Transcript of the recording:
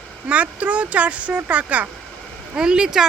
মাত্র 400 টাকা, অনলি।